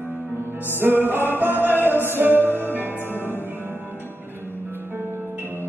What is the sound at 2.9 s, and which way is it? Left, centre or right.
Music, left.